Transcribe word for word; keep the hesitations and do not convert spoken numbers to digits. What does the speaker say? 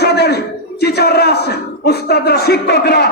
টিচাররা, উস্তাদরা, শিক্ষকরা।